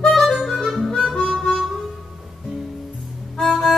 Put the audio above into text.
(no speech)